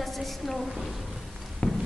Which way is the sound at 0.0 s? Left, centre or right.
Centre.